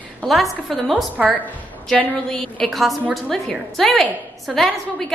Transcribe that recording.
Alaska, for the most part, generally it costs more to live here. So anyway, so that is what we got.